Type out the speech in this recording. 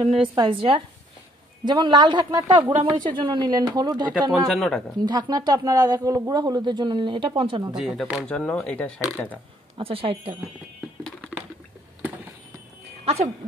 Spice jar, যেমন লাল ঢাকনাটা গুঁড়া মরিচের জন্য নিলেন, হলুদ ঢাকনা 55 টাকা। ঢাকনাটা আপনারা দেখা গেলো গুঁড়া হলুদের জন্য নিলেন, এটা 55 টাকা। জি, এটা 55, এটা 60 টাকা। আচ্ছা, 60 টাকা। আচ্ছা।